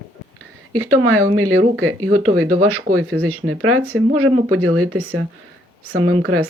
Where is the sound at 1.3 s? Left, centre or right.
Right.